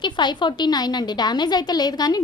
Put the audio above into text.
549 అండి. డ్యామేజ్ అయితే లేదు కానీ.